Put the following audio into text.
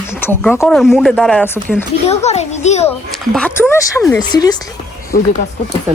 ঝগড়া করার মুডে দাঁড়ায় আছো কেন? ভিডিও করে, ভিডিও। বাথরুমের সামনে, সিরিয়াসলি? ওই যে কাজ করতেছে।